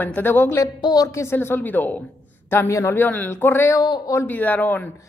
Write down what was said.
Cuenta de Google porque se les olvidó. También olvidaron el correo, olvidaron.